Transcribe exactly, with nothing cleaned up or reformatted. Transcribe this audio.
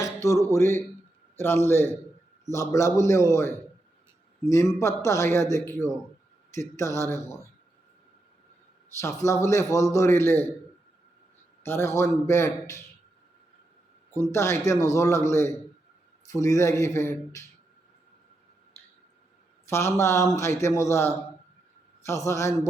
এক তোর উড়ি রানলে লাবড়া বলে হয়, নিম পাত্তা খাইয়া দেখিও তিত্তা কারে কয়। শাপলা ফুলে ফল ধরিলে তারে কইন বেট, কোনটা খাইতে নজর লাগলে ফুলি যায় কি ফেট। ফাহনা আম খাইতে মজা, কাঁচা খাইন।